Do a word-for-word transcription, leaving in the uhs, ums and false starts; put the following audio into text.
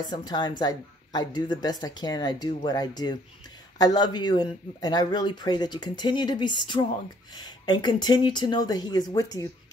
Sometimes I, I do the best I can. I do what I do. I love you, and, and I really pray that you continue to be strong and continue to know that He is with you.